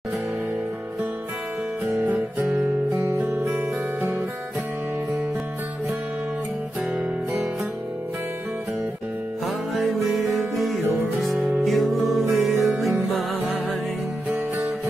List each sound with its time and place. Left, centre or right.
1.9 s music: right
2.3 s guitar: right
3.1 s music: right
9.8 s music: centre